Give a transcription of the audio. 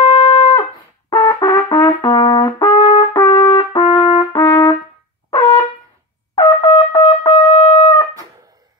(no speech)